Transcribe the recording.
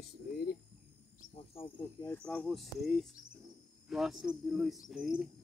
Freire. Mostrar um pouquinho aí pra vocês do açude de Luiz Freire.